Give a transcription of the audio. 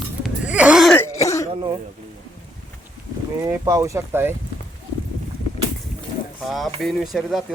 मित्रांनो, तुम्ही पाहू शकताय, हा बिनविषारी जाती.